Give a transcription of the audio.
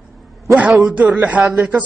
Waxa uu door lixaad leh ka.